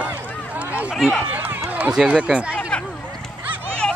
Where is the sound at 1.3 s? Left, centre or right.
Right.